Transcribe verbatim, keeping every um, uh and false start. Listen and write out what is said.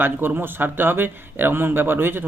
কাজকর্ম সারতে হবে, এরকম ব্যাপার রয়েছে।